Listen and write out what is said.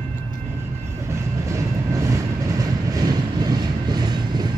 (no speech)